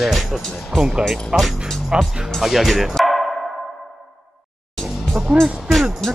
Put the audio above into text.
そうですね。今回アップアップ上げ上げで。あ、これ知ってる。